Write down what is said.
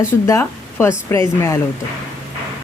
सुद्धा first price मिळालं होतं.